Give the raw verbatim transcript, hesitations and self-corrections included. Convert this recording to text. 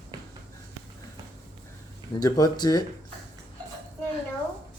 이제 뻗지? No, no.